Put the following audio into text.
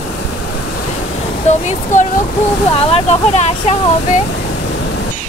তো মিস করবো খুব, আবার কখন আসা হবে।